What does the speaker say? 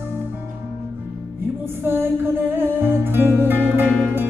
Ils m'ont fait connaître.